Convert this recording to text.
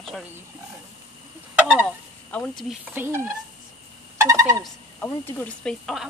Start a YouTube channel. Oh, I wanted to be famous. So famous. I wanted to go to space. Oh, I